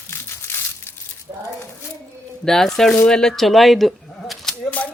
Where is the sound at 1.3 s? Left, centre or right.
Right.